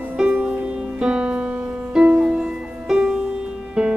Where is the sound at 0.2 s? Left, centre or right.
Centre.